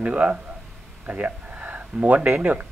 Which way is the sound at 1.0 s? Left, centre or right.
Right.